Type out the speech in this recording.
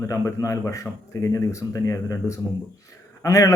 എന്നിട്ട് 54 വർഷം തികഞ്ഞ ദിവസം തന്നെയായിരുന്നു 2 ദിവസം മുമ്പ്. അങ്ങനെയുള്ള.